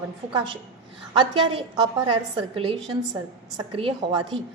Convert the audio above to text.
ફૂંકાશે. અત્યારે upper air circulation સક્રિય હોવાથી.